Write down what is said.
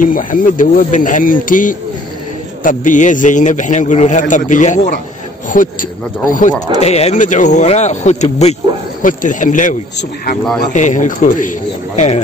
محمد هو بن عمتي طبية زينب، إحنا نقولوا لها طبية خت إيه المدعو هورا، خت بي، خت الحملاوي. سبحان الله. إيه الكوش.